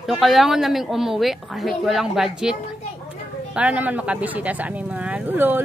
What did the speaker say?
So, kailangan naming umuwi kahit walang budget para naman makabisita sa aming mga lulo.